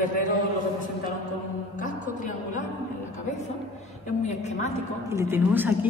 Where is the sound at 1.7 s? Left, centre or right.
Left.